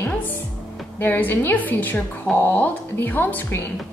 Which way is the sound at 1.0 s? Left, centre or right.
Left.